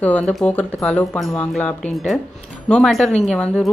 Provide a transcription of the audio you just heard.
வந்து போக்குறதுக்கு அலோவ் பண்ணுவாங்களா அப்படின்ட்டு. நோ மேட்டர் நீங்கள் வந்து.